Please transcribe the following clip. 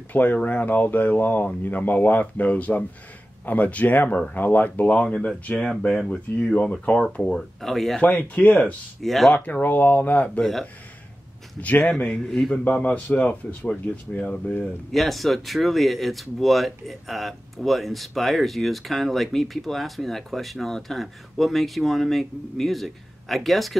Play around all day long. You know, my wife knows I'm a jammer. I like belonging in that jam band with you on the carport. Oh, yeah. Playing Kiss. Yeah. Rock and roll all night. But jamming, even by myself, is what gets me out of bed. Yeah, so truly it's what inspires you is kind of like me. People ask me that question all the time. What makes you want to make music? I guess because